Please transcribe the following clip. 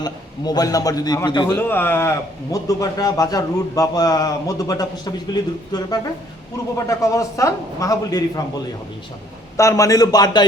Mobile number যদি একটু দিয়ে দেন। আমারটা হলো মধ্যবাড্ডা বাজার রুট বা মধ্যবাড্ডা পোস্ট অফিসগুলি দূর করতে পারবে, পূর্ববাড্ডা কবরস্থান, মাহবুল ডেয়ারি ফার্ম বললেই হবে ইনশাআল্লাহ। তার মানে হলো বাড্ডা।